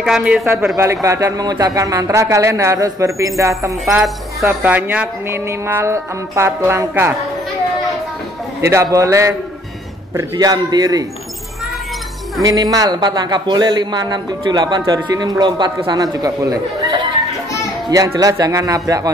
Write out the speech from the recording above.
Ketika Mister berbalik badan mengucapkan mantra, kalian harus berpindah tempat sebanyak minimal 4 langkah. Tidak boleh berdiam diri. Minimal 4 langkah, boleh 5, 6, 7, 8, dari sini melompat ke sana juga boleh. Yang jelas jangan nabrak.